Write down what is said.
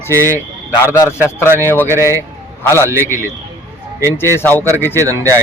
चे धारदार शस्त्राने वगैरे हाल हल्ले केलेत. यांचे सावकारकीचे धंदे आहेत.